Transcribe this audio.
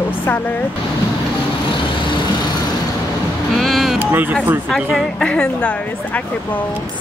Little salad. Loads of fruit for dessert. No, it's ackee bowl.